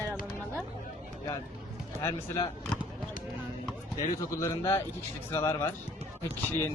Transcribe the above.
Alınmalı? Yani her mesela devlet okullarında iki kişilik sıralar var. Tek kişiliğe.